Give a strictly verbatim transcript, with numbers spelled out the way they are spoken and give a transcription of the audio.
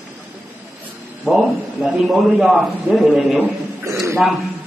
Bốn là tuyên bố lý do, giới thiệu đại biểu. Năm.